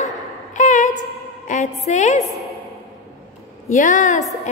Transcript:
H. H says? Yes.